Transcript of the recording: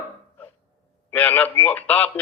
Me ana mua ta.